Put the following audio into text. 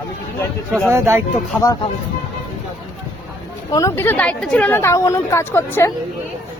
প্রসাদের দায়িত্ব, খাবার খাবে। অনুপ কিছু দায়িত্ব ছিল না, তাও অনুপ কাজ করছে।